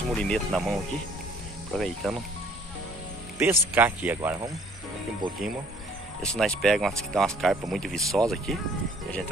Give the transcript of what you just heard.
Molineto na mão aqui, aproveitando pescar aqui agora. Vamos aqui um pouquinho, ver se nós pegamos umas, que dá umas carpas muito viçosas aqui. E a gente